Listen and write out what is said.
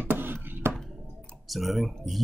Is it moving?